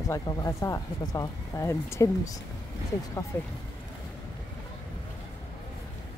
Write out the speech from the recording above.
Was like, oh, where's that? He goes, oh, Tim's Coffee.